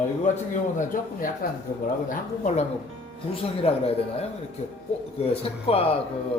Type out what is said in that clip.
이거 같은 경우는 조금 약간 그 뭐라 그러냐, 한국말로 하면 구성이라 그래야 되나요? 이렇게 그 색과 그